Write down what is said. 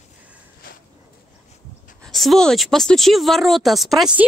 Сволочь, постучи в ворота, спроси.